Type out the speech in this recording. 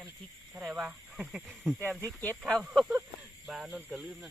มที่เท่าไหร่วะ แต้มที่ 7 ครับ บ่าวนนท์ก็ลืมนะ